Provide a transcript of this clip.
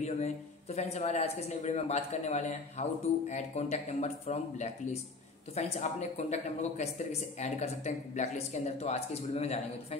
Video में। तो friends, हमारे आज के इस नई वीडियो में हम बात करने वाले हैं how to add contact number from black list. तो फ्रेंड्स, आपने कॉन्टैक्ट नंबर को किस तरीके से ऐड कर सकते हैं ब्लैक लिस्ट के अंदर, तो आज के इस वीडियो में जानेंगे। तो फ्रेंड्स,